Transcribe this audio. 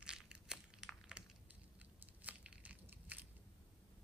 (no speech)